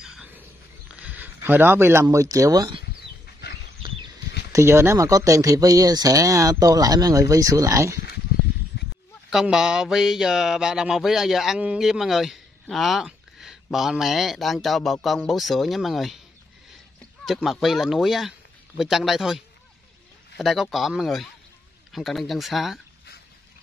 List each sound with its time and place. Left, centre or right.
0.0 s wild animals: centre
0.9 s a sound: centre
2.3 s speech: centre
4.5 s speech: centre
8.7 s honk: left
9.3 s speech: centre
17.2 s speech: centre